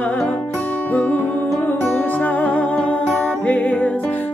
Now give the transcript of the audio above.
Whose harp is.